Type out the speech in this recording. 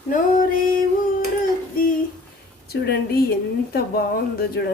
నోరే ఊరుద్ది. చూడండి ఎంత బాగుందో చూడండి.